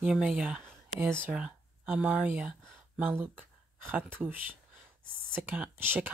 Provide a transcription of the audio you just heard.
Yirmiyah, Ezra, Amariah, Maluk, Hattush, Shekaniah.